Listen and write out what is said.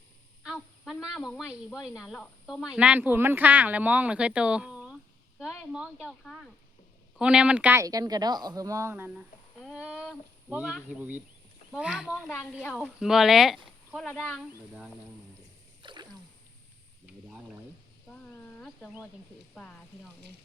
เอ้ามันมาหมองใหม่อีกบ่นี่นะเลาะโตใหม่ นานพูนมันข้างแล้วมองน่ะเคยโต อ๋อเคยมองเจ้าข้าง คงแนวมันใกล้กันกระเดาะคือมองนั่นนะ เออบ่ว่า นี่คือชีวิต บ่ว่ามองดางเดียว บ่แล้ว คนละดาง ระดังดังมา เอ้า ไหนดังไหน ป้าดเจ้าพ่อจังถือป่าพี่น้องนี่